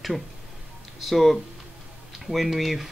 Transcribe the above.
2. So when we